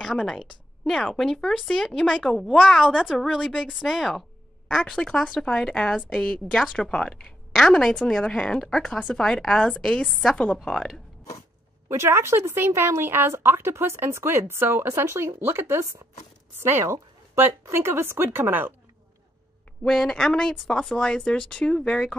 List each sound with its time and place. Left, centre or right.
0.0 s a woman's voice: centre
10.3 s a woman's voice: centre
10.6 s speech: centre
11.9 s speech: right
19.8 s a woman's voice: centre